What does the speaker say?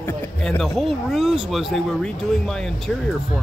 And the whole ruse was they were redoing my interior for